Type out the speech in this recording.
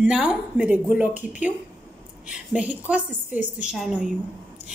Now, may the good Lord keep you. May he cause his face to shine on you.